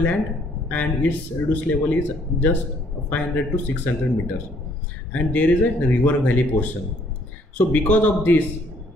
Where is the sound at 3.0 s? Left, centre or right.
Left.